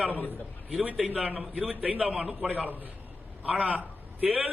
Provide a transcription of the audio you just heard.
வந்தது. 25ஆம் ஆண்டும் கோடைக்காலம் வந்தது. ஆனா தேர்தல்.